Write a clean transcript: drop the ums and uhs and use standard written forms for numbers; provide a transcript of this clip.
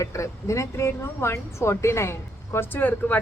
ഇതിന് എത്രയായിരുന്നു? 149. കുറച്ച് പേർക്ക്.